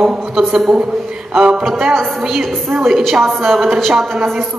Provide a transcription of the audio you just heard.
Хто це був. Проте свої сили і час витрачати на з'ясування.